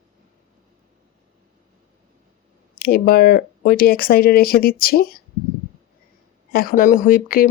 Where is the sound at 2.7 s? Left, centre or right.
Left.